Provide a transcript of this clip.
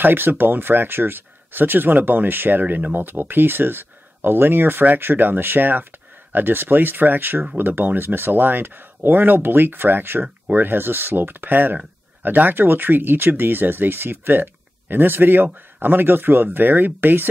Types of bone fractures, such as when a bone is shattered into multiple pieces, a linear fracture down the shaft, a displaced fracture where the bone is misaligned, or an oblique fracture where it has a sloped pattern. A doctor will treat each of these as they see fit. In this video, I'm going to go through a very basic